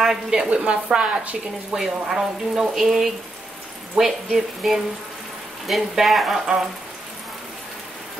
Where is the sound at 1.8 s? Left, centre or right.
Centre.